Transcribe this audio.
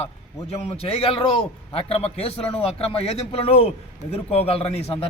ఉద్యమం చేయగలరు, అక్రమ కేసులను, అక్రమ వేధింపులను ఎదుర్కోగలరని సందర్భంగా.